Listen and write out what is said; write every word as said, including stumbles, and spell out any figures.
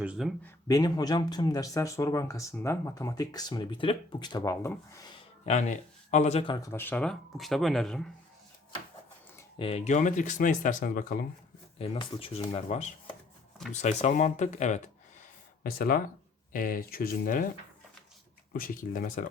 Çözdüm. Benim hocam tüm dersler soru bankasından matematik kısmını bitirip bu kitabı aldım. Yani alacak arkadaşlara bu kitabı öneririm. E, geometri kısmına isterseniz bakalım e, nasıl çözümler var. Bu sayısal mantık, evet. Mesela e, çözümleri bu şekilde mesela.